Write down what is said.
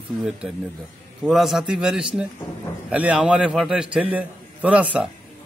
তুই টানিয়ে দাও, তোরা সাথী পারিস না, খালি আমারে ফাটাইস ঠেলে, তোরা চা।